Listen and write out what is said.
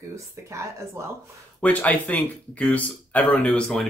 Goose the cat as well. Which I think Goose, everyone knew was going to